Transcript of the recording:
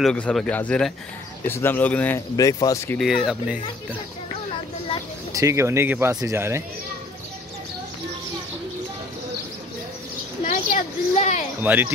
लोग सब हाजिर हैं। इस वक्त हम लोग ने ब्रेकफास्ट के लिए अपने, ठीक है, उन्हीं के पास ही जा रहे हैं। हमारी।